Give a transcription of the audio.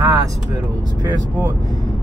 Hospitals, Pure Sport.